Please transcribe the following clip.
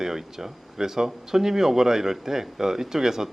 되어 있죠. 그래서 손님이 오거나 이럴 때 이쪽에서.